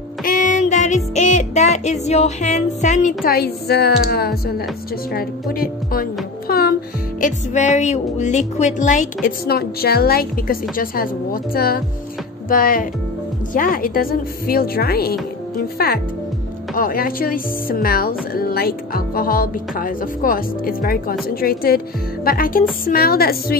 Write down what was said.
And that is it. That is your hand sanitizer. So let's just try to put it on your palm. It's very liquid-like. It's not gel-like because it just has water. But yeah, it doesn't feel drying. In fact, oh, it actually smells like alcohol because of course it's very concentrated. But I can smell that sweet.